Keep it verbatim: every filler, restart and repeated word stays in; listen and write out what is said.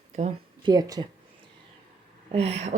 To piecze. Ech.